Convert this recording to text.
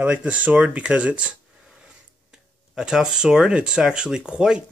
I like this sword because it's a tough sword. It's actually quite